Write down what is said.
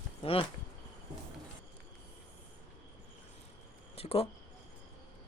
Siko.